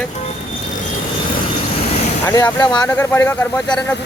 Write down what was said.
आणि आपल्या महानगरपालिका कर्मचाऱ्यांना.